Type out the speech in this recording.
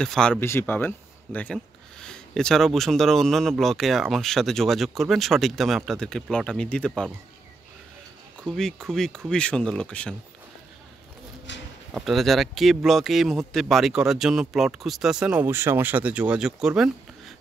Fur বেশি পাবেন। দেখেন, এছাড়াও বসুন্ধরা অন্যান্য ব্লকে আমার সাথে যোগাযোগ করবেন, সঠিক দামে আপনাদেরকে প্লট আমি দিতে পারবো। খুবই খুবই খুবই সুন্দর লোকেশন। আপনারা যারা কে ব্লকে এই মুহূর্তে বাড়ি করার জন্য প্লট খুঁজতেছেন অবশ্যই আমার সাথে যোগাযোগ করবেন।